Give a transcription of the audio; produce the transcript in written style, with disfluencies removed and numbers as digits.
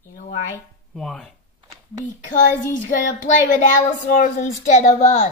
You know why? Why? Because he's gonna play with Allosaurus instead of us.